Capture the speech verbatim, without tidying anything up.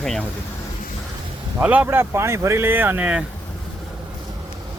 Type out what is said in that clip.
અહીંયા સુધી. હાલો, આપણે આ પાણી ભરી લઈએ અને.